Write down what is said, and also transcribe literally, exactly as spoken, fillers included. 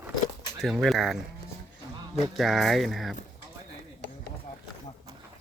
ถึงเวลา โยกย้ายนะครับ